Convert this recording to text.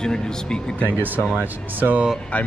To speak with you. Thank you so much. So I